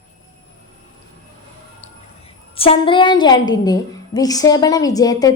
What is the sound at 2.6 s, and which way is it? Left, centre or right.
A woman's voice, centre.